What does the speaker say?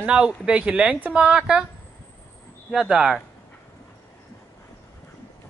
Nou een beetje lengte maken. Ja, daar.